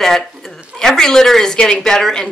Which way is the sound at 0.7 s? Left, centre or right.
Centre.